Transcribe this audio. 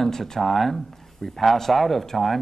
Into time, we pass out of time.